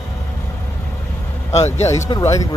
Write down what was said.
Yeah, he's been riding.